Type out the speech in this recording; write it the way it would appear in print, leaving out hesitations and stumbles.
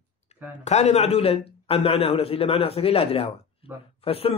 كان معدولا عن معناه الأصلي، لمعنى أصلي لا دراوة. فسمي.